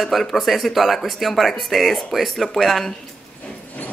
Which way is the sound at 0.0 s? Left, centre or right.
Centre.